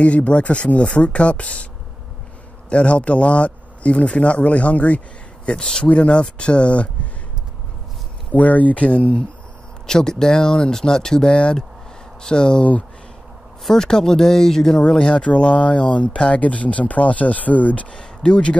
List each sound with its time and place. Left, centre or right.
0.0 s speech: left
2.7 s speech: left
8.3 s speech: left
9.8 s speech: centre
13.7 s speech: centre; by 17.8 s left
18.3 s speech: left